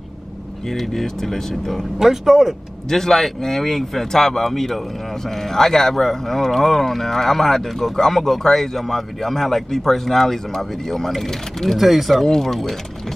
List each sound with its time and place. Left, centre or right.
0.7 s speech: centre
2.0 s speech: centre
2.9 s speech: centre